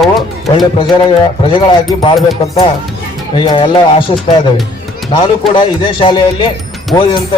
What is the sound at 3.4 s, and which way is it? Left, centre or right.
Speech, centre.